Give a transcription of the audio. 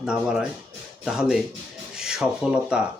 না বাড়ায়, তাহলে সফলতা।